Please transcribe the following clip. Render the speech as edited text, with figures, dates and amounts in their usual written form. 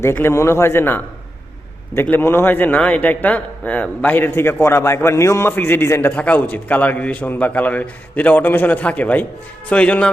দেখলে মনে হয় যে না, এটা একটা বাইরের থেকে করা বা একবার নিয়ম মাফিক যে ডিজাইনটা থাকা উচিত, কালার গ্রেডেশন বা কালারের যেটা অটোমেশনে থাকে ভাই। সো এই জন্য।